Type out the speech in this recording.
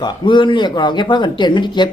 มื้ออื่นเลขออก อย่าพากันเต้น มันสิเจ็บ